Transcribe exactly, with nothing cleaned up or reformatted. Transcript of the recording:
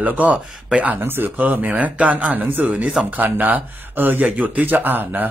แล้วก็ไปอ่านหนังสือเพิ่มเห็นไหมการอ่านหนังสือนี้สำคัญนะเอออย่าหยุดที่จะอ่านนะ